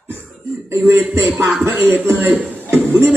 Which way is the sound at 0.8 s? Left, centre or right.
Right.